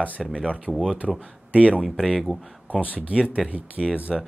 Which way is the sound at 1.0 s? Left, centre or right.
Centre.